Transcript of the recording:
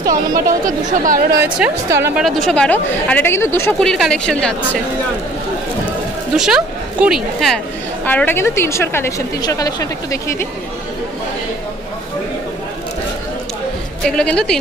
Stall নাম্বারটা হচ্ছে 212 রয়েছে, স্টল নাম্বারটা 212। আর এটা কিন্তু 220-র কালেকশন যাচ্ছে, 220, হ্যাঁ। আর ওটা কিন্তু 300-র কালেকশন। 300-র কালেকশনটা একটু দেখিয়ে দিই। এগুলো কিন্তু